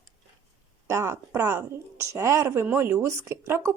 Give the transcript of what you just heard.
Так, правильно, черви, молюски,.